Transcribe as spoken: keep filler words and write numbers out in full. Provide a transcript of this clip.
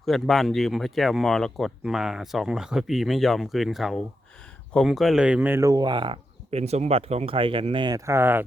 เพื่อนบ้านยืมพระแก้วมรกตมาสองร้อยกว่าปีไม่ยอมคืนเขา ผมก็เลยไม่รู้ว่าเป็นสมบัติของใครกันแน่ถ้า